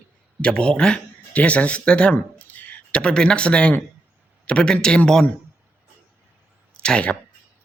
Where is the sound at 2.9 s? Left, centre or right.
Centre.